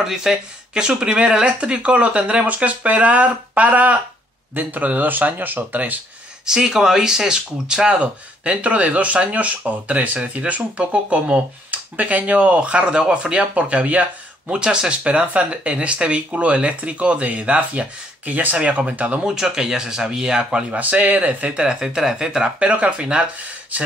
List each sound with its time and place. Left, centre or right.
0.0 s speech: centre; by 2.4 s right
2.4 s speech: right
6.4 s speech: centre
8.0 s speech: right
14.5 s speech: right
15.0 s speech: right
18.6 s speech: right
19.2 s speech: centre
20.7 s speech: right
21.4 s speech: right
22.6 s speech: right